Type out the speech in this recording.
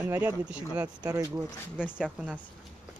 Января 2022 год. В гостях у нас.